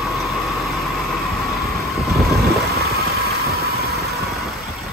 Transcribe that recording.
(no speech)